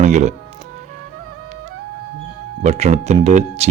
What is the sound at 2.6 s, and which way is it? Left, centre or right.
A man's voice, right.